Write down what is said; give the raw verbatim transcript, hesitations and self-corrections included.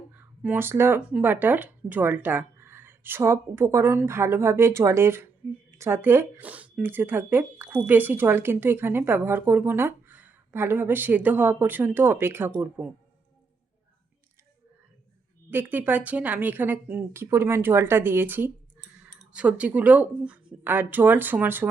মশলা butter জলটা। সব উপকরণ ভালোভাবে জলের সাথে মিশে থাকবে। খুব বেশি জল কিন্তু এখানে ব্যবহার করব না। ভালোভাবে সেদ্ধ হওয়া পর্যন্ত অপেক্ষা করব। দেখতেই পাচ্ছেন আমি এখানে কী পরিমাণ জলটা দিয়েছি। সবজিগুলো আর জল সমান সমান।